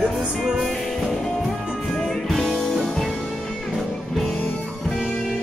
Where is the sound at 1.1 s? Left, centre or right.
Centre.